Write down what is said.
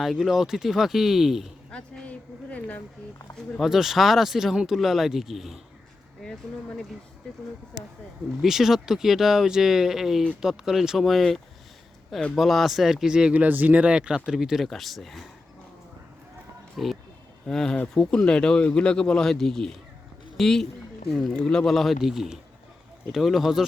এগুলো অতিথি পাখি। আচ্ছা, এই পুকুরের নাম কি? হজরত শাহরাস্তি রহমতুল্লাহ আলাই দিঘি। এটা কোনো মানে বিশেষ কোনো কিছু আছে? বিশেষত্ব কি, এটা ওই যে এই তৎকালীন সময়ে বলা আছে আর কি যে এগুলা জিনেরা এক রাতের ভিতরে কাটছে। হ্যাঁ হ্যাঁ, পুকুর না, এটা এগুলাকে বলা হয় দিঘি। কি এগুলা বলা হয় দিঘি। এটা হলো হজরত।